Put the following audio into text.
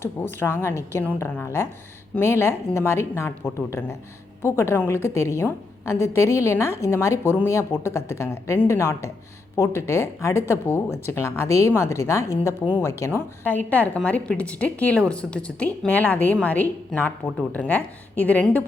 பூ ஸ்ட்ராங்காக நிற்கணுன்றனால மேலே இந்த மாதிரி நாட் போட்டு விட்ருங்க. பூ கட்டுறவங்களுக்கு தெரியும், அந்த தெரியலனா இந்த மாதிரி பொறுமையாக போட்டு கற்றுக்கங்க. 2 நாட்டு போட்டுட்டு அடுத்த பூ வச்சுக்கலாம். அதே மாதிரி தான் இந்த பூவும் வைக்கணும். டைட்டாக இருக்க மாதிரி பிடிச்சிட்டு கீழே ஒரு சுற்றி சுற்றி மேலே அதே மாதிரி நாட் போட்டு விட்ருங்க. இது 2.